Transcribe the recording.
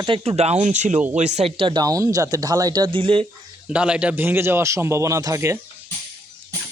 এটা একটু ডাউন ছিল, ওই সাইডটা ডাউন, যাতে ঢালাইটা দিলে ঢালাইটা ভেঙে যাওয়ার সম্ভাবনা থাকে।